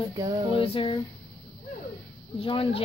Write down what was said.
Go. Loser. John J.